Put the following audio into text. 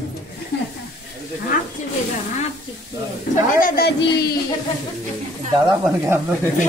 हाथ चुभेगा, हाथ चुभेगा। छोटे दादाजी। दादा बन गए हम लोग।